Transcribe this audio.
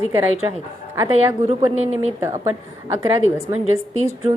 करायची आहे. आता या गुरुपौर्णिमेनिमित्त आपण 11 दिवस म्हणजेच 30 जून.